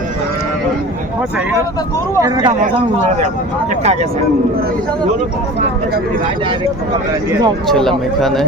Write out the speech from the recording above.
ছিলাম এখানে।